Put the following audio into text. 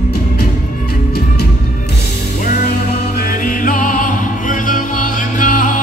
We're above any law, we're the wild and the